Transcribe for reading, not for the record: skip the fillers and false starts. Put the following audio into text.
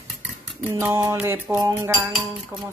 No le pongan, ¿cómo